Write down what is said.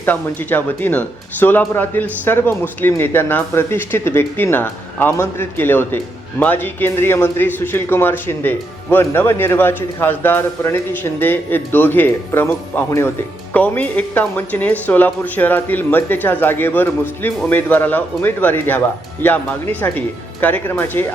एकता मंचच्या वतीनं सोलापुरातील सर्व मुस्लिम नेत्यांना, प्रतिष्ठित व्यक्तींना आमंत्रित केले होते. माजी केंद्रीय मंत्री सुशीलकुमार शिंदे व नवनिर्वाचित खासदार प्रणिती शिंदे हे दोघे प्रमुख पाहुणे होते. कौमी एकता मंचने सोलापूर शहरातील मध्यच्या जागेवर मुस्लिम उमेदवाराला उमेदवारी द्यावा या मागणीसाठी कार्यक्रमाचे.